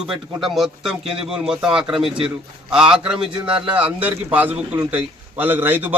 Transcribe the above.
పెట్టుకుంటా మొత్తం కింది భూములు మొత్తం ఆక్రమించారు. ఆ ఆక్రమించిన దాంట్లో అందరికీ పాస్బుక్లు ఉంటాయి. వాళ్ళకి రైతు.